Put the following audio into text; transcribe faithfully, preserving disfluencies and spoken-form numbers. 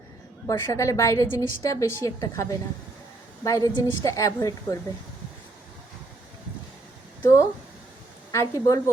বর্ষাকালে বাইরের জিনিসটা বেশি একটা খাবে না, বাইরের জিনিসটা অ্যাভয়েড করবে। তো আর কি বলবো।